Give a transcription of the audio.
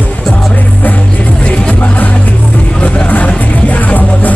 Добрі, сильні, сильні, багаті, всі.